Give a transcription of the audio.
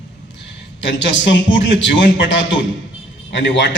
त्यांच्या संपूर्ण जीवनपटातून आणि वाट.